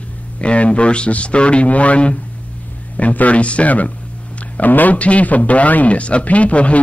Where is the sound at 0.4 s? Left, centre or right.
Left.